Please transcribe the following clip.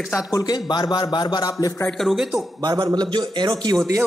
एक साथ खोल के बार बार बार बार आप लेफ्ट राइट करोगे तो बार बार, मतलब जो एरो की होती है।